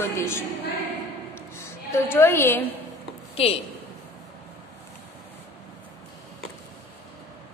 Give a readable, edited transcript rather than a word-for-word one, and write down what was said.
શોધીશું. તો જોઈએ કે.